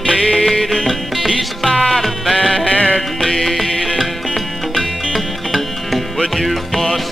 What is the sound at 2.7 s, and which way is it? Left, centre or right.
Music, left.